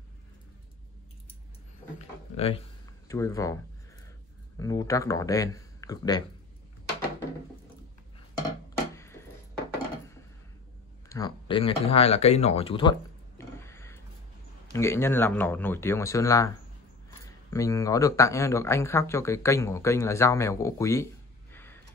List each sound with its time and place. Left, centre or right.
2.3 s speech: centre
4.6 s speech: centre
8.9 s a sound: centre
11.1 s speech: centre
13.4 s a sound: centre
14.7 s speech: centre